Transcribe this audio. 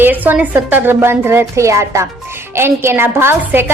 1317 બંધ થયા હતા. એનકેના ભાવ.